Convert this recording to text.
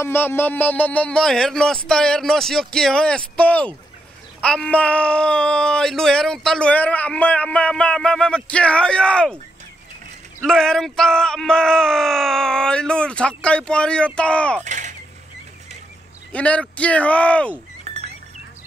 हेर्नुहोस् त, हेर्नुहोस् यो के हो यस्तो। आम्मा लु हेरौँ त, लु हेरौँ। आम्मा आम्मा आम्मा आम्मा आम्मा के हो यो? लु हेरौँ त, आम्मा लु छक्कै पर्यो त। यिनीहरू के हो?